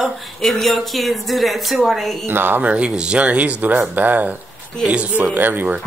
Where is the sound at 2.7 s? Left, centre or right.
Centre.